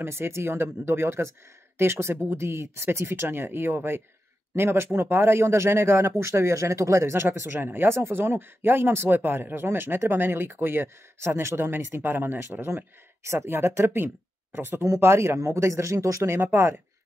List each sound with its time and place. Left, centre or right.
0.0 s a man's voice: right